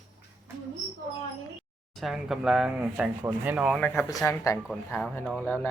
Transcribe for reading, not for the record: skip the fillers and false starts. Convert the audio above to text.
ช่างกำลังแต่งขนให้น้องนะครับพี่ช่างแต่งขนเท้าให้น้องแล้วนะ